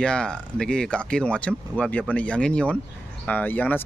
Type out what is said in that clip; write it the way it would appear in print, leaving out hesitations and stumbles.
Ia dake ga·ake dongachim, ua biapona iange nion, iangna.